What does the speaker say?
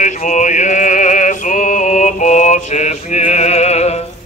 Mój Jezu, pociesz mnie.